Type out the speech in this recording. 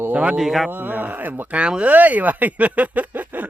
สวัสดีครับ โอ้ย บักห่ามึงเอ้ย ว่า